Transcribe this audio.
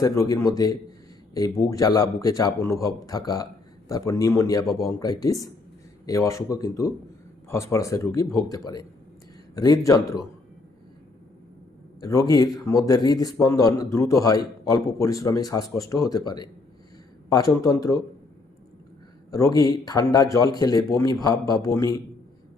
রোগীর মধ্যে এই বুক জ্বালা, বুকে চাপ অনুভব থাকা, তারপর নিউমোনিয়া বা ব্রঙ্কাইটিস, এই অসুখও কিন্তু ফসফরাসের রোগী ভুগতে পারে। হৃদযন্ত্র, রোগীর মধ্যে হৃদস্পন্দন দ্রুত হয়, অল্প পরিশ্রমে শ্বাসকষ্ট হতে পারে। পাচনতন্ত্র, রোগী ঠান্ডা জল খেলে বমি ভাব বা বমি।